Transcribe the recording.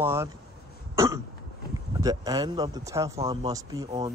The end of the Teflon must be on